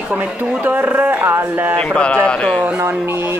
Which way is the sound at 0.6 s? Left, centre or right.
Right.